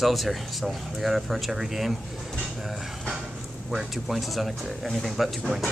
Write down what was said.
Ourselves here, so we got to approach every game where 2 points is anything but 2 points.